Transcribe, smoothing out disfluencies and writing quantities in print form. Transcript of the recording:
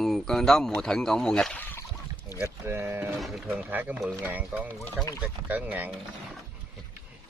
Con đó mùa thuận còn mùa nghịch. Nghịch thường thường thả có 10.000 con, sống cỡ ngàn.